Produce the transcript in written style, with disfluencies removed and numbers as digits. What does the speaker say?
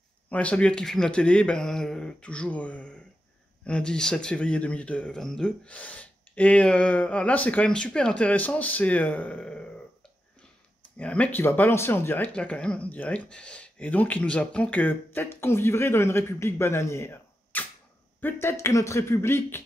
Ouais, salut à qui filme la télé, toujours lundi 7 février 2022. Et là, c'est quand même super intéressant, c'est il y a un mec qui va balancer en direct, là, quand même, en direct, et donc il nous apprend que peut-être qu'on vivrait dans une république bananière. Peut-être que notre république